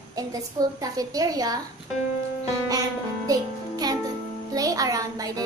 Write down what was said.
in the school cafeteria, and they can't play around by the